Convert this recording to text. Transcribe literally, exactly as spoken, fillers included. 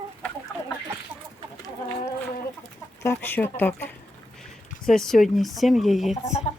Так що так. За сьогодні сім яєць.